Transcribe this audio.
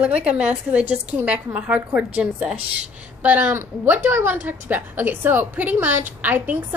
Look like a mess because I just came back from a hardcore gym sesh. But what do I want to talk to you about? Okay, so pretty much I think